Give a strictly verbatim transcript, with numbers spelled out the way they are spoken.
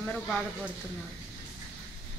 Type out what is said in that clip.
అందరూ బాధపడుతున్నారు.